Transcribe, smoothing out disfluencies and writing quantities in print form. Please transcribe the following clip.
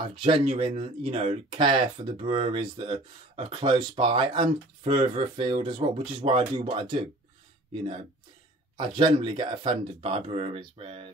I genuinely, you know, care for the breweries that are close by and further afield as well, which is why I do what I do. You know, I generally get offended by breweries where